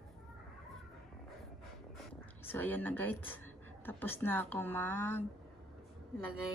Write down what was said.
So, ayan na guys. Tapos na ako maglagay.